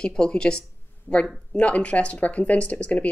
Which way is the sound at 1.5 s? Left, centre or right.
Left.